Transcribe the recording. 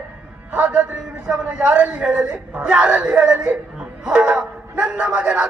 ಹಾಗಾದ್ರೆ ಈ ವಿಷಯವನ್ನ ಯಾರಲ್ಲಿ ಹೇಳಲಿ, ಯಾರಲ್ಲಿ ಹೇಳಲಿ? ಹಾ, ನನ್ನ ಮಗನ.